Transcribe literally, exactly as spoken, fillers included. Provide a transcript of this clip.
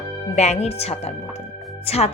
ব্যাঙের ছাতার মতন। ছাতা।